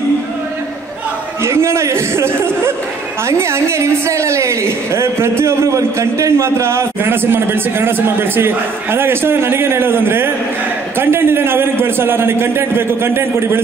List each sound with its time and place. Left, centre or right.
1.4 s a man's voice: right